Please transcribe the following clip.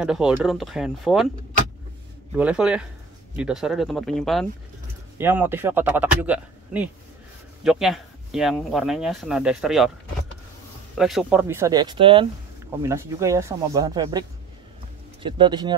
Ada holder untuk handphone, dua level ya. Di dasarnya ada tempat penyimpanan yang motifnya kotak-kotak juga. Nih joknya yang warnanya senada eksterior. Leg support bisa di extend, kombinasi juga ya sama bahan fabric. Seatbelt di sini.